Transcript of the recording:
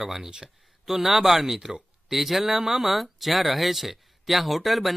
કરવાની છે. તો ના બાળ મિત્રો, તેજલના મામા જ્યાં રહે છે ત્યાં હોટલ.